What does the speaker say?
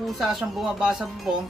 Kusa siyang bumaba sa bubong.